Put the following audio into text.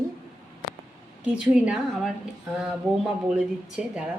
কিছুই না, আমার বৌমা বলে দিচ্ছে, দাঁড়া।